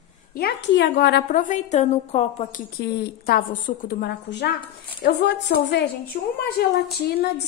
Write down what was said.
E aqui agora, aproveitando o copo aqui que tava o suco do maracujá, eu vou dissolver, gente, uma gelatina de